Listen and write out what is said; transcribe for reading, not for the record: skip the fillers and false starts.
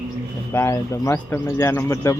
ભાઈ તો મસ્ત મજાનો બધો.